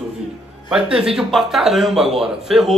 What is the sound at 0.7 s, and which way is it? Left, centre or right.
A man's voice, centre.